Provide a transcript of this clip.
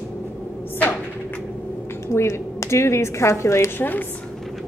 So we do these calculations.